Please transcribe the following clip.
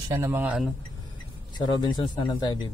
Siya na mga ano. Sa Robinsons na lang tayo bibili.